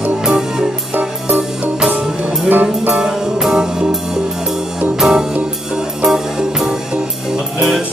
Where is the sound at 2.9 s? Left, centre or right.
Centre.